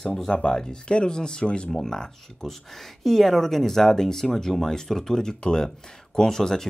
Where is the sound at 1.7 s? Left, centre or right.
Centre.